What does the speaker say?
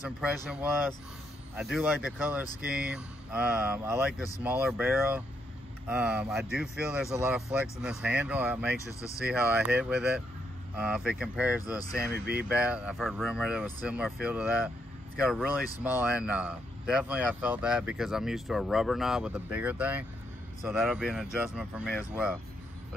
Impression was, I do like the color scheme. I like the smaller barrel. I do feel there's a lot of flex in this handle. I'm anxious to see how I hit with it. If it compares to the Sammy B bat, I've heard rumor that it was similar feel to that. It's got a really small end knob. Definitely I felt that because I'm used to a rubber knob with a bigger thing. So that'll be an adjustment for me as well. But